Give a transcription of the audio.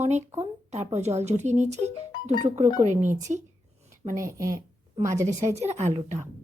অনেকক্ষণ, তারপর জল ঝরিয়ে নিয়েছি, দু টুকরো করে নিয়েছি, মানে মাঝারি সাইজের আলুটা।